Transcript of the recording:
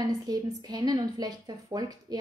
Deines Lebens kennen und vielleicht verfolgt er